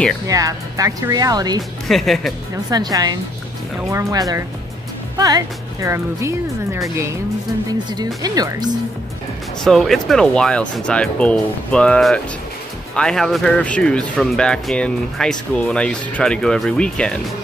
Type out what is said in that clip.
Here. Yeah, back to reality. No sunshine, no warm weather. But there are movies and there are games and things to do indoors. So it's been a while since I've bowled, but I have a pair of shoes from back in high school when I used to try to go every weekend.